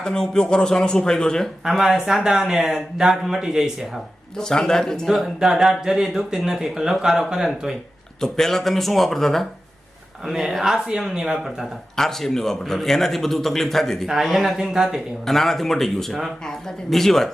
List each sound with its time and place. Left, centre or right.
0.0 s a man's voice: centre
1.6 s speech: centre
4.4 s a man's voice: centre
5.0 s speech: centre
8.2 s a man's voice: centre
14.3 s speech: centre
15.2 s speech: centre